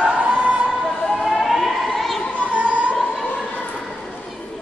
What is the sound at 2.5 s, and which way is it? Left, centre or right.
Opera, right.